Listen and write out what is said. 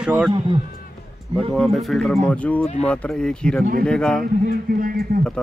Shot, but वहाँ पे fielder मौजूद, मात्र एक ही रन मिलेगा।